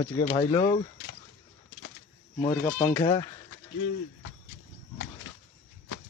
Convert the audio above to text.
पहुंच गए भाई लोग, मोर का पंख है।